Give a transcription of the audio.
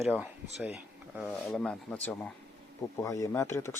Цей елемент на цьому попугаєметрі, так.